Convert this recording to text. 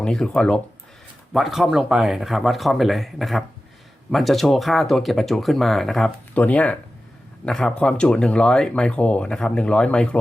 นี้คือขั้วลบ วัดคร่อมลงไปนะครับ วัดคร่อมไปเลยนะครับ มันจะโชว์ค่าตัวเก็บประจุขึ้นมานะครับ ตัวเนี้ย นะครับความจุ 100 ไมโครนะครับ100 ไมโคร